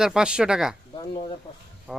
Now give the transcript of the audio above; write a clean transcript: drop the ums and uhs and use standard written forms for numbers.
500 টাকা। 52,500।